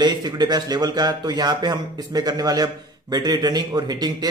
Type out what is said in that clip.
Security patch level का। तो यहाँ पे हम इसमें करने वाले अब बैटरी ड्रेनिंग और हीटिंग टेस्ट।